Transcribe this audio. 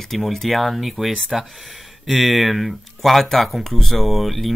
Molti anni questa. Quarta ha concluso.